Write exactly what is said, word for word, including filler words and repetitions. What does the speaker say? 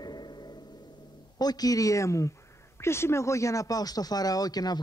Ω Κύριέ μου, ποιος είμαι εγώ για να πάω στο Φαραώ και να